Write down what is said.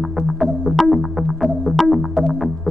(no speech)